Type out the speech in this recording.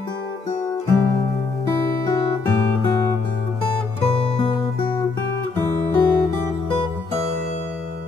(no speech)